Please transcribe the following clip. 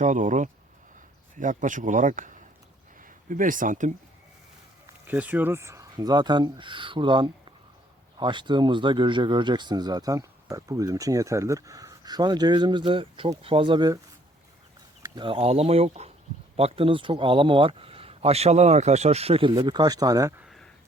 Doğru yaklaşık olarak bir 5 santim kesiyoruz. Zaten şuradan açtığımızda göreceksiniz zaten. Evet, bu bizim için yeterlidir. Şu anda cevizimizde çok fazla bir ağlama yok. Baktığınız çok ağlama var. Aşağıdan arkadaşlar şu şekilde birkaç tane.